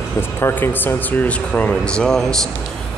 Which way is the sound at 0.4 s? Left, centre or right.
Left.